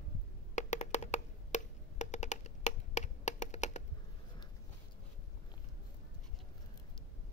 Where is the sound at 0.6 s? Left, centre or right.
Left.